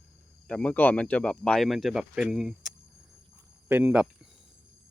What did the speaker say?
แต่เมื่อก่อนมันจะแบบใบมันจะแบบเป็นแบบ